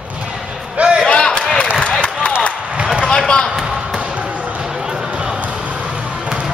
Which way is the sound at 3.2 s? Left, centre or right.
Centre.